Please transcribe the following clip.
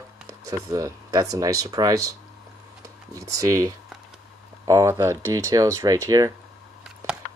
So that's a nice surprise. You can see all the details right here.